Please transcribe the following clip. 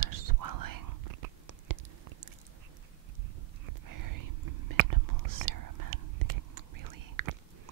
Are swelling. Very minimal cerumen can really.